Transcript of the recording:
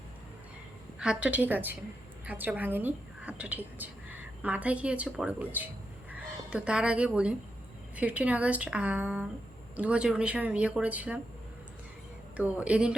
হাতটা ঠিক আছে, হাতটা ভাঙেনি, হাতটা ঠিক আছে। মাথায় কী হয়েছে পরে বলছি। তো তার আগে বলি, 15 আগস্ট 2019-এ আমি বিয়ে করেছিলাম। তো এদিনটা।